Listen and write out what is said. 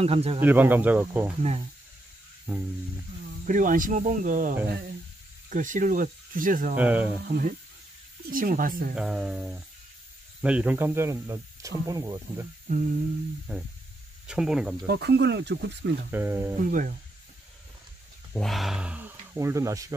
감자 같고. 일반 감자 같고. 네. 그리고 안 심어본 거, 네. 그 씨를 누가 주셔서 한번 심어봤어요. 아, 나 이런 감자는 나 처음 보는 것 같은데. 네. 처음 보는 감자. 큰 거는 저 굽습니다. 예. 굵어요. 와, 오늘도 날씨가.